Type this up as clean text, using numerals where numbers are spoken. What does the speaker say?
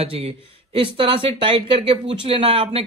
चाहिए। इस तरह से टाइट करके पूछ लेना है आपने।